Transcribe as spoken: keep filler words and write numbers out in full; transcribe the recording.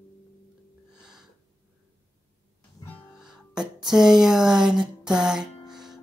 I tell you I die.